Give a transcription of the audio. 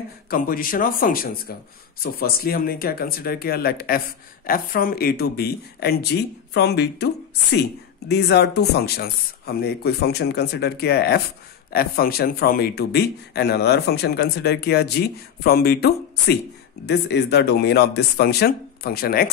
Composition of functions का। सो firstly हमने क्या consider किया, let f from a to b and g from b to c, these are two functions. हमने कोई function consider किया है f function from a to b and another function consider किया g from b to c. This is the domain of this function, function x.